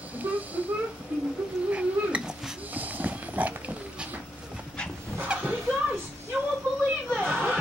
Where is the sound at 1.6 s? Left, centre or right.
Right.